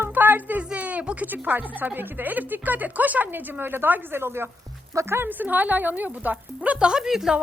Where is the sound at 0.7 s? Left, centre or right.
Right.